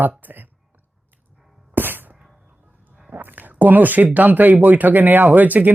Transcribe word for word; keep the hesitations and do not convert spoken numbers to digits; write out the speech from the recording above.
কোনো সিদ্ধান্ত এই বৈঠকে নেওয়া হয়েছে কি?